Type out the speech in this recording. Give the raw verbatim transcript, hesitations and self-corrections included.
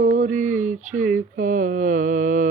মরীচিকা।